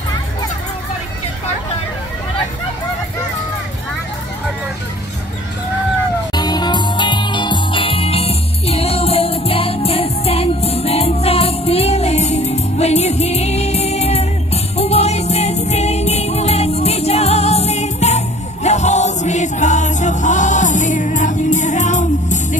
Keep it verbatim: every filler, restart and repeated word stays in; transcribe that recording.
You will get the sentimental feeling when you hear voices singing, let's be jolly. The whole sweet boughs of holly rocking around.